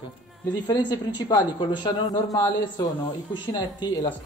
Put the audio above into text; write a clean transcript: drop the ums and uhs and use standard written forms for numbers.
Le differenze principali con lo Shadow normale sono i cuscinetti e la